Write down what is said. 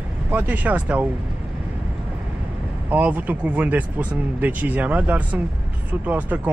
Poate și astea au avut un cuvânt de spus în decizia mea, dar sunt 100%